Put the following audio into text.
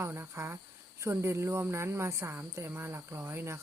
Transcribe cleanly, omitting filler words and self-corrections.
นะคะ ส่วนเด่นรวมนั้นมา 3 แต่มาหลักร้อยนะคะ